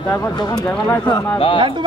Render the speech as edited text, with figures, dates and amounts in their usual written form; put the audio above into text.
তারপর যখন ঝামেলা হয় তখন।